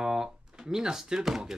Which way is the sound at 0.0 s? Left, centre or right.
Centre.